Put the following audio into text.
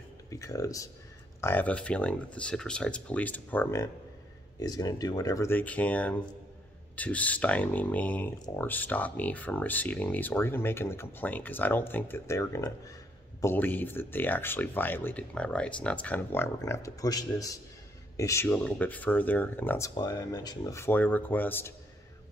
Because I have a feeling that the Citrus Heights Police Department is going to do whatever they can to stymie me or stop me from receiving these or even making the complaint, because I don't think that they're going to believe that they actually violated my rights. And that's kind of why we're going to have to push this issue a little bit further. And that's why I mentioned the FOIA request.